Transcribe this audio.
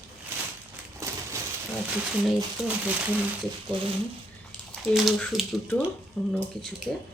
আর কিছু নেই তো, দেখে চেক করে নিই। এই ওষুধ দুটো অন্য কিছুতে।